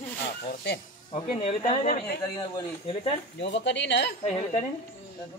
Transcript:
14. Okay, nilitan na kami. Nilitan? Nyoba ka din, ha? Ay, nilitan ini.